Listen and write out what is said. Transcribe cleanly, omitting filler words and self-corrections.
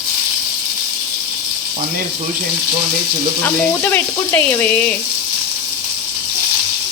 పన్నీర్ చూసి ఎంచుకోండి, చిల్లుతుంది. ఆ మూత పెట్టుకుంటే ఇవే.